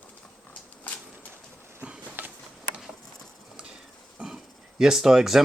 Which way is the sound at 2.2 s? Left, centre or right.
Right.